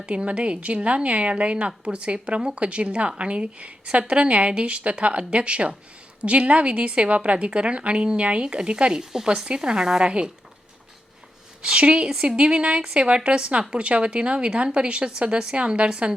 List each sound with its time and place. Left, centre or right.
0.0 s a woman's voice: right
11.6 s a woman's voice: right